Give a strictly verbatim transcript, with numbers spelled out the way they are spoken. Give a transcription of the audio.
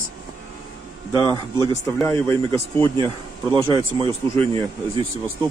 Да, благословляю во имя Господне. Продолжается мое служение здесь, в Севастополе.